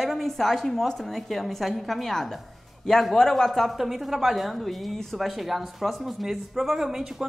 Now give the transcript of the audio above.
A mensagem e mostra, né, que é a mensagem encaminhada. E agora o WhatsApp também está trabalhando e isso vai chegar nos próximos meses, provavelmente quando